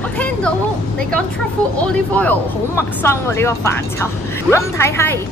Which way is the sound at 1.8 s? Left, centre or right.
Centre.